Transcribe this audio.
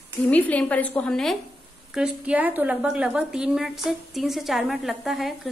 धीमी फ्लेम पर इसको हमने क्रिस्प किया है, तो लगभग 3 से 4 मिनट लगता है।